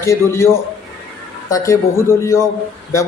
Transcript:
তাকে বহুদলীয়।